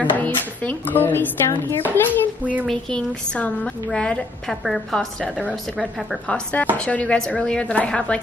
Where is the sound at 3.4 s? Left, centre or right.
Left; by 6.1 s centre.